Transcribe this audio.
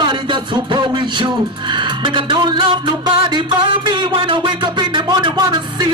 Just to go with you. Make I don't love nobody but me. When I wake up in the morning, wanna see.